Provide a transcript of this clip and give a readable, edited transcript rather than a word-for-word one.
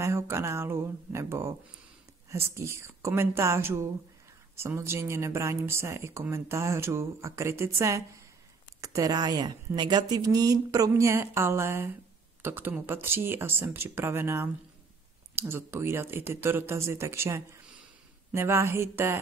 Mého kanálu nebo hezkých komentářů. Samozřejmě nebráním se i komentářů a kritice, která je negativní pro mě, ale to k tomu patří a jsem připravená zodpovídat i tyto dotazy, takže neváhejte.